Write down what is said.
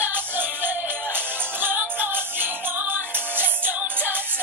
Look all you want, just don't touch.